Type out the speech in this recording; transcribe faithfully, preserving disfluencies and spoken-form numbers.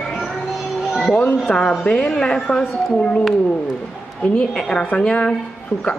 Bon cabe level sepuluh. Ini eh, rasanya suka.